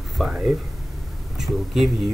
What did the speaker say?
5, which will give you